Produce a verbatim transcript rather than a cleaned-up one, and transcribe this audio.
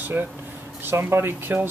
It. Somebody kills.